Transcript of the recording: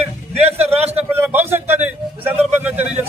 దేశ రాష్ట్ర ప్రజల భవిష్యత్తు అని ఈ సందర్భంగా తెలియజేస్తున్నారు.